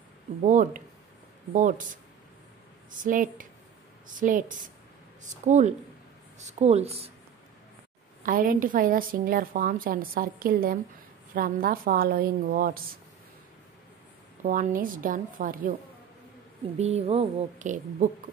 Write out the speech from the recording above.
Board, boards. Slate, slates. School, schools. Identify the singular forms and circle them from the following words. One is done for you. B-O-O-K, book.